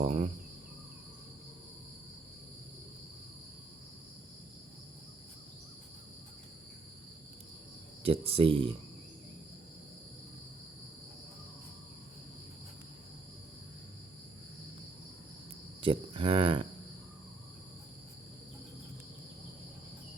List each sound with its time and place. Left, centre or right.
0.0 s insect: right
8.0 s speech: right
15.8 s cricket: right